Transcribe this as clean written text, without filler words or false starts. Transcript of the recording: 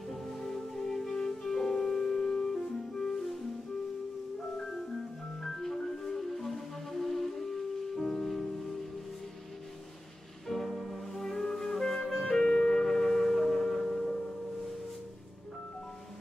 (no speech)